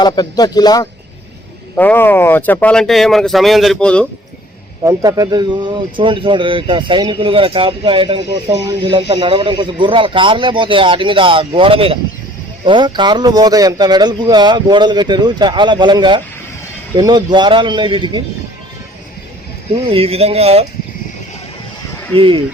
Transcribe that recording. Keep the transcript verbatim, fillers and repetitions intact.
చాలా పెద్ద కిలా. ఆ, చెప్పాలంటే మనకు సమయం సరిపోదు, అంత పెద్ద. చూడండి చూడండి, ఇక్కడ సైనికులు కూడా కాపు కాయడం కోసం, వీళ్ళంతా నడవడం కోసం గుర్రాలు, కార్లే పోతాయి వాటి మీద, గోడ మీద. ఆ, కార్లు పోతాయి. ఎంత వెడల్పుగా గోడలు కట్టారు, చాలా బలంగా. ఎన్నో ద్వారాలు ఉన్నాయి వీటికి. ఉమ్, ఈ విధంగా ఈ.